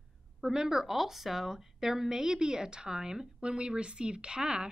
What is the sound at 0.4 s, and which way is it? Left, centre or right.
A woman's voice, centre.